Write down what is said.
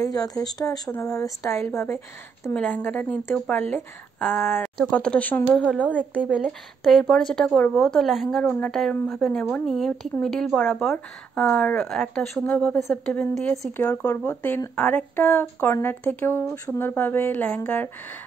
যথেষ্ট। আর সুন্দরভাবে স্টাইলভাবে তুমি লেহেঙ্গাটা নিতেও পারলে। আর তো কতটা সুন্দর হলো দেখতেই পেলে। তো এরপরে যেটা করব, তো লেহেঙ্গার ওড়নাটা এরমভাবে নেব, নিয়ে ঠিক মিডিল বরাবর আর একটা সুন্দরভাবে সেফটি পিন দিয়ে সিকিওর করব। দেন আর একটা কর্নার থেকেও সুন্দরভাবে লেহেঙ্গার